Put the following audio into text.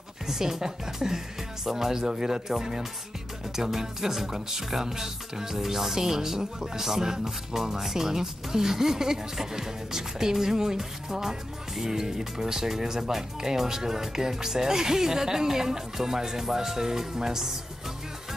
Sim. Sou mais de ouvir até o momento. Até o momento, de vez em quando chocamos, temos aí algumas, principalmente no futebol, não é? Sim. Quando opiniões completamente diferentes. Discutimos muito futebol. E depois eu chego e dizer, bem, quem é o jogador? Quem é que percebe? Exatamente. Estou mais em baixo, aí começo.